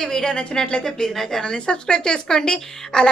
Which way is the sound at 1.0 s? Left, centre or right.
Centre.